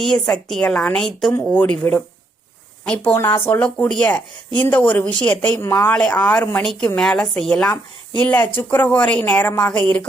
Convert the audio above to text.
தீய சக்திகள் அனைத்தும் ஓடிவிடும். இப்போ நான் சொல்லக்கூடிய இந்த ஒரு விஷயத்தை மாலை 6 மணிக்கு மேலே செய்யலாம். இல்லை சுக்கிரஹோரை நேரமாக இருக்க.